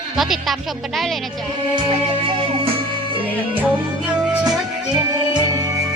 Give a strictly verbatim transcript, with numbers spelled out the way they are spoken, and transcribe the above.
เราติดตามชมกันได้เลยนะจ๊ะ และยังยังชัดเจน